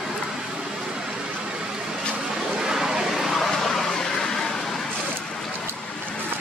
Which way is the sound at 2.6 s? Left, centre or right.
Centre.